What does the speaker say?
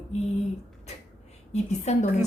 이 비싼 돈을.